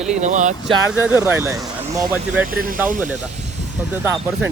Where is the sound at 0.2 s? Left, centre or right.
Right.